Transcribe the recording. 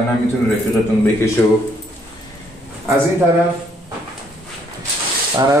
می‌تونه رفیقتون بکشه. و از این طرف فنر.